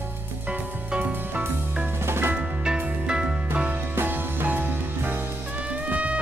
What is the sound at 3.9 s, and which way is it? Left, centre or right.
Music, right.